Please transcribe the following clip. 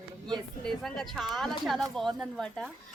Yes, నిజంగా చాలా చాలా బాగుందన్నమాట.